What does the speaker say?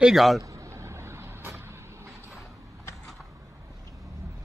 Egal.